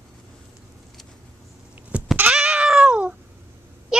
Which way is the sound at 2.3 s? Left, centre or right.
Centre.